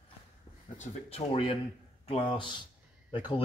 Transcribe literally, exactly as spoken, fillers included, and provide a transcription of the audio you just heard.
It's a Victorian glass. They call